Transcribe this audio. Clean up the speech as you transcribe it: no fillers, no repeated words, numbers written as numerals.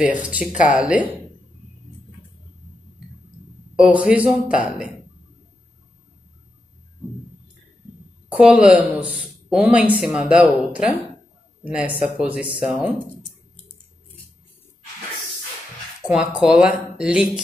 Verticale, horizontale. Colamos uma em cima da outra, nessa posição, com a cola líquida.